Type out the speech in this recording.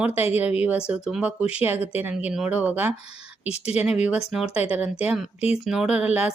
ನೋಡ್ತಾ ಇದ್ದೀರಾ ವ್ಯೂವರ್ಸು, ತುಂಬ ಖುಷಿ ಆಗುತ್ತೆ ನನಗೆ ನೋಡೋವಾಗ. ಇಷ್ಟು ಜನ ವ್ಯೂವರ್ಸ್ ನೋಡ್ತಾ ಇದ್ದಾರಂತೆ. ಪ್ಲೀಸ್ ನೋಡೋರೆಲ್ಲ.